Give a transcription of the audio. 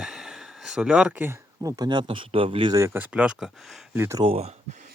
Солярки. Ну, понятно, що туди влізе якась пляшка літрова.